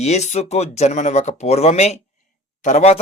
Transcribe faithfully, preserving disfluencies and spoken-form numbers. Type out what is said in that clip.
యేసుకు జన్మనివ్వక పూర్వమే, తర్వాత.